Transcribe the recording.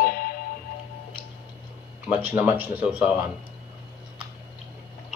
Match na match na sausawan.